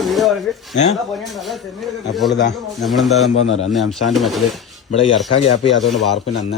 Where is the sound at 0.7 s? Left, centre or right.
Left.